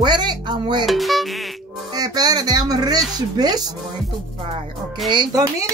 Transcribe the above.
Wear it, I'm wearing. Espérate, I'm rich, bitch. I'm going to buy, okay?